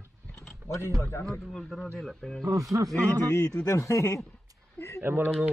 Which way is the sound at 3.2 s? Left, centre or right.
Left.